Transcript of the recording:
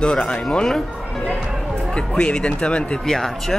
Doraemon, che qui evidentemente piace.